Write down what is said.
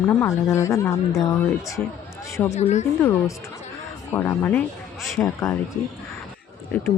নাম আলাদা আলাদা নাম দেওয়া হয়েছে। সবগুলো কিন্তু রোস্ট করা, মানে সেঁকা আর কি। একটু।